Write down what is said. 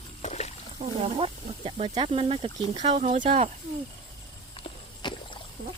เหลือหมด บ่จับมัน มันก็กิ๋นข้าวเฮาเจ้า